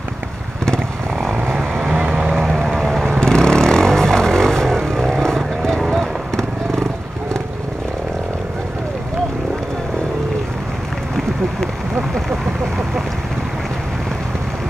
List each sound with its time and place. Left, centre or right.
1.1 s vehicle: centre
1.9 s vehicle: right
2.3 s vehicle: centre
3.2 s vehicle: centre
12.3 s vehicle: centre